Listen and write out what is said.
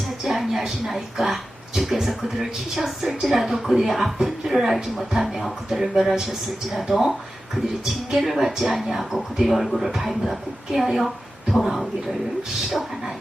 하지 아니하시나이까? 주께서 그들을 치셨을지라도 그들이 아픈 줄을 알지 못하며 그들을 멸하셨을지라도 그들이 징계를 받지 아니하고 그들의 얼굴을 바위보다 굳게 하여 돌아오기를 싫어하나이다.